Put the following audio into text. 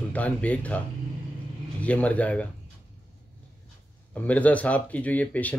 सुल्तान bag था ये मर जाएगा। अब मिर्ज़ा साहब की जो ये पेशन।